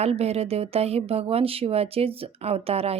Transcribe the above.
कालभैरव देवता हे भगवान शिवाचेच अवतार आहे.